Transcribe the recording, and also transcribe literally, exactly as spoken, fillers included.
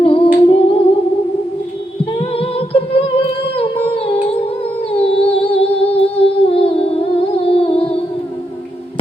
থাকলো আমার।